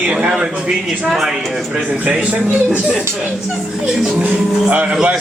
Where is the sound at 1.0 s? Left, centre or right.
Centre.